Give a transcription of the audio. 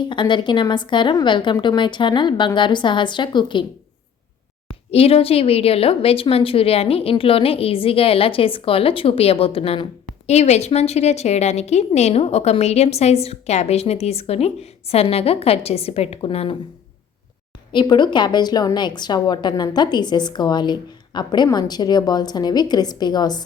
అందరికీ నమస్కారం. Welcome to my channel బంగారు సహస్ర కుకింగ్. ఈరోజు ఈ వీడియోలో వెజ్ మంచూరియాని ఇంట్లోనే ఈజీగా ఎలా చేసుకోవాలో చూపించబోతున్నాను. ఈ వెజ్ మంచూరియా చేయడానికి నేను ఒక మీడియం సైజ్ క్యాబేజ్ని తీసుకొని సన్నగా కట్ చేసి పెట్టుకున్నాను. ఇప్పుడు క్యాబేజ్లో ఉన్న ఎక్స్ట్రా వాటర్ని అంతా తీసేసుకోవాలి. అప్పుడే మంచూరియా బాల్స్ అనేవి క్రిస్పీగా వస్తాయి.